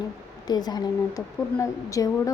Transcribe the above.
ते झाल्यानंतर पूर्ण जेवढं.